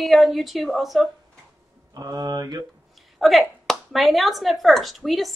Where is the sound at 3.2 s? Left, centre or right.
Centre.